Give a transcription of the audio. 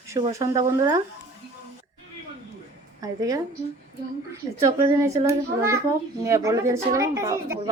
শুভ সন্ধ্যা বন্ধুরা। আর এদিকে চকলেট এনেছিল ললিপপ, মেয়ে বলে দিয়েছিল।